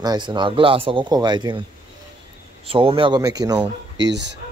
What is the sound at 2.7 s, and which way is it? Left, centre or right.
A man's voice, right.